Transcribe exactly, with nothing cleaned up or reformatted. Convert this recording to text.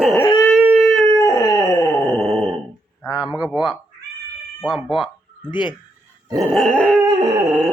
ആ, നമുക്ക് പോവാം പോവാം പോവാം. എന്തിയേ?